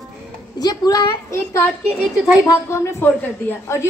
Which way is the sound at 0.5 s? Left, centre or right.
Left.